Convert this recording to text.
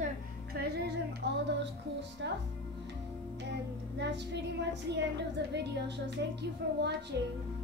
Treasures and all those cool stuff. And that's pretty much the end of the video, so thank you for watching.